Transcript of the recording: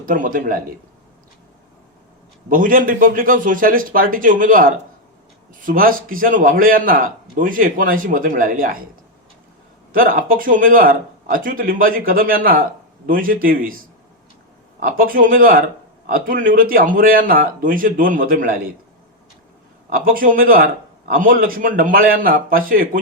मतं मिळाली. बहुजन Republican socialist पार्टीचे उमेदवार सुभाष किशन वाहुळे यांना 279 मतं मिळालेली आहेत. तर अपक्ष उमेदवार अच्युत लिंबाजी कदम यांना 223, अपक्ष उमेदवार अतुल निवृत्ती आंबुरे यांना 202 मतं मिळाली. अपक्ष उमेदवार अमोल लक्ष्मण डंबाळे यांना 539.